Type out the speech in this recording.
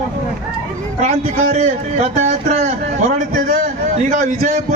ಕ್ರಾಂತಿಕಾರಿ ರಥಯಾತ್ರೆ ಹೊರಡುತ್ತಿದೆ. ಈಗ ವಿಜಯಪುರ.